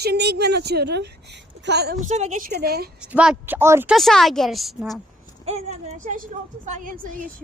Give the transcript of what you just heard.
Şimdi ilk ben atıyorum. Mustafa geç kaleye. Bak orta saha gerisine. Evet arkadaşlar, şimdi orta saha gerisine geçiyorum.